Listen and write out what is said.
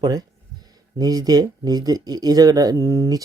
পরে নিচ দিয়ে এই জায়গাটা নিচে।